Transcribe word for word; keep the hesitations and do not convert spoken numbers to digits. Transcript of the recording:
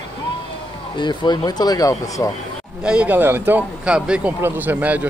E foi muito legal, pessoal. E aí, galera, então acabei comprando os remédios.